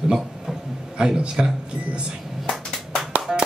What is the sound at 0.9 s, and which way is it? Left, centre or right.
Speech, right.